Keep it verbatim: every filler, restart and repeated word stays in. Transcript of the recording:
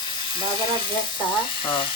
बाजारात भेटता. हा.